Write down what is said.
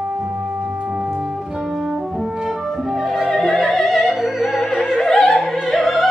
(no speech)